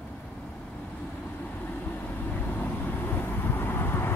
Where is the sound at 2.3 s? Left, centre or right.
Left.